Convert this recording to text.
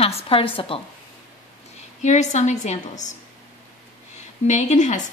Past participle. Here are some examples. Megan has